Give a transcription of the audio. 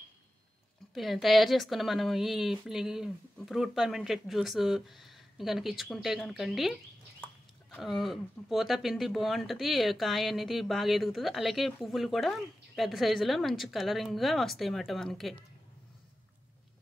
తయారు చేసుకున్న మనం ఈ fruit fermented juice కనుక ఇచ్చుకుంటే కనుకండి పూత పిండి బాగుంటుంది, కాయ అనేది బాగా ఎదుగుతుంది. అలాగే పువ్వులు కూడా పెద్ద సైజులో మంచి కలరింగ్గా వస్తాయి అన్నమాట మనకి.